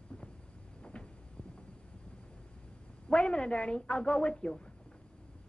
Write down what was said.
Wait a minute, Ernie. I'll go with you.